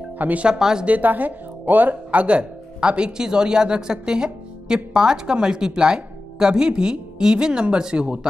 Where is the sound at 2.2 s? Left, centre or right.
Right.